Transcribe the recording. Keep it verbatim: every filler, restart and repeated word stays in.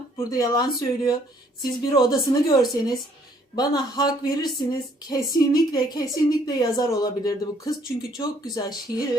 Burada yalan söylüyor. Siz bir odasını görseniz bana hak verirsiniz. Kesinlikle kesinlikle yazar olabilirdi bu kız. Çünkü çok güzel şiir.